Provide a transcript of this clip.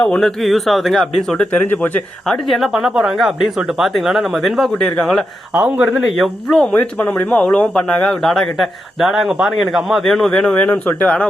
ஒன்றுத்துக்கு யூஸ் ஆகுதுங்க அப்படின்னு சொல்லிட்டு தெரிஞ்சு போச்சு. அடுத்து என்ன பண்ண போறாங்க அப்படின்னு சொல்லிட்டு பாத்தீங்கன்னா நம்ம வெண்பா குட்டி இருக்காங்கல்ல, அவங்க இருந்து எவ்வளோ முயற்சி பண்ண முடியுமோ அவ்வளோவும் பண்ணாங்க டாடா கிட்ட. டாடா அங்க பாருங்க, எனக்கு அம்மா வேணும் வேணும் வேணும்னு சொல்லிட்டு. ஆனா